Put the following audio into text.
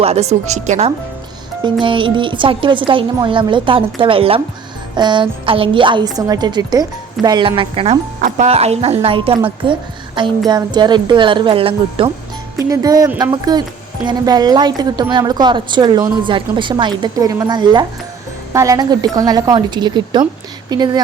പോവാതെ സൂക്ഷിക്കണം. പിന്നെ ഇത് ചട്ടി വെച്ചിട്ട് അതിന്റെ മുകളിൽ നമ്മൾ തണുത്ത വെള്ളം അല്ലെങ്കിൽ ഐസും കെട്ടിട്ടിട്ട് വെള്ളം വെക്കണം. അപ്പോൾ അതിൽ നന്നായിട്ട് നമുക്ക് അതിന്റെ മറ്റേ റെഡ് കളർ വെള്ളം കിട്ടും. പിന്നെ ഇത് നമുക്ക് ഇങ്ങനെ വെള്ളമായിട്ട് കിട്ടുമ്പോൾ നമ്മൾ കുറച്ചേ ഉള്ളൂ എന്ന് വിചാരിക്കും. പക്ഷേ മൈദ ഇട്ട് വരുമ്പോൾ നല്ലോണം കിട്ടിക്കോളും, നല്ല ക്വാണ്ടിറ്റിയിൽ കിട്ടും. പിന്നെ ഇത്.